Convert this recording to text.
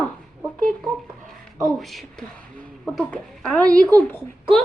어떻게 꼭, 어우, 쉽다. 어떻게, 아, 이거 벗고?